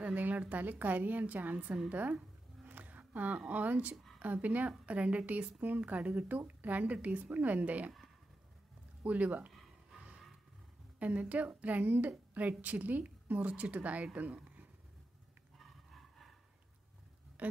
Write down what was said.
എന്തെങ്കിലും എടുത്താൽ കരിയാൻ ചാൻസ് ഉണ്ട്. ഓറഞ്ച്, പിന്നെ 2 ടീസ്പൂൺ കടുകിട്ടു, 2 ടീസ്പൂൺ വെന്തയം, ഉലുവ, എന്നിട്ട് 2 റെഡ് ചില്ലി മുറിച്ചിട്ടതായിട്ടൊന്നു.